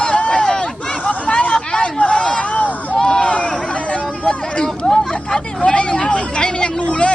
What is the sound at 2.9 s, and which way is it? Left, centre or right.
Hubbub, centre.